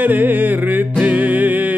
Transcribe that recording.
Quererte.